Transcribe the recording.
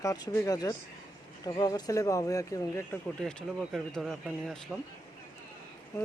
কারচুপি কাজের একটা পকেট ছেলে বাবু একই সঙ্গে একটা কোটি স্টাইলের বোরকার ভিতরে আপনার নিয়ে আসলাম।